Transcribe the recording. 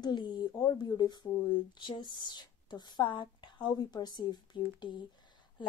Ugly or beautiful, just the fact how we perceive beauty.